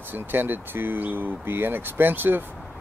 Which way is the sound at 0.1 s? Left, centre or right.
Right.